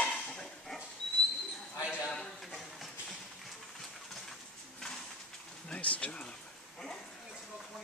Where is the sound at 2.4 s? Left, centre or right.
Centre.